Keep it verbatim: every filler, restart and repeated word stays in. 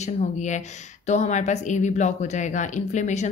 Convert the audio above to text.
हो गई है तो हमारे पास एवी ब्लॉक हो जाएगा, इन्फ्लेमेशन।